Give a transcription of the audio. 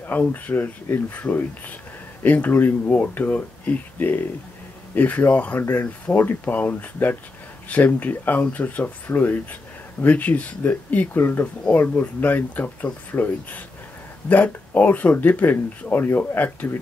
Ounces in fluids, including water, each day. If you are 140 pounds, that's 70 ounces of fluids, which is the equivalent of almost 9 cups of fluids. That also depends on your activity.